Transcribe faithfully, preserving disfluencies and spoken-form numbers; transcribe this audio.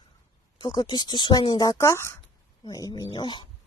Pour qu'on puisse te soigner, d'accord? Oui, mignon.